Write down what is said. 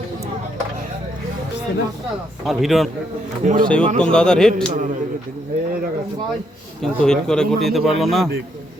আর video সেই উত্তম দাদার hit, কিন্তু হিট করে গুটি দিতে পারলো না।